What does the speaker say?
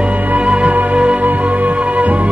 (no speech)